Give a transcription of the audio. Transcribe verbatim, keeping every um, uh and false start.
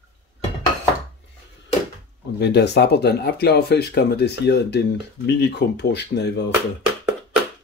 Und wenn der Sabber dann abgelaufen ist, kann man das hier in den Mini-Kompost reinwerfen.